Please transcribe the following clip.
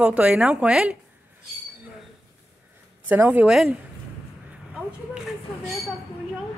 Voltou aí não com ele? Não. Você não viu ele? A última vez que eu vi, eu tava com o João.